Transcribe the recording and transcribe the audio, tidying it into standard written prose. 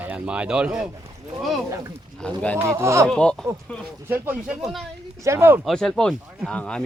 Ayan mga idol. Hanggang dito na lang po. Cellphone, yung cellphone. Cellphone! Oh, cellphone. Ang aming